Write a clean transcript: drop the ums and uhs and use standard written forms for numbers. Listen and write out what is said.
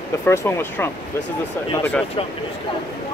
The first one was Trump. This is another guy. Trump in his car.